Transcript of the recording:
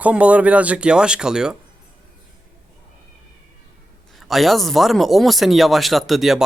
Komboları birazcık yavaş kalıyor. Ayaz var mı? O mu seni yavaşlattı diye.